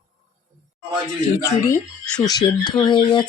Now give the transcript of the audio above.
খিচুড়ি সুসেদ্ধ হয়ে গেছে।